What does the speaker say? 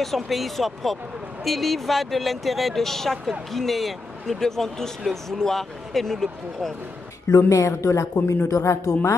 Que son pays soit propre. Il y va de l'intérêt de chaque Guinéen. Nous devons tous le vouloir et nous le pourrons. Le maire de la commune de Ratoma,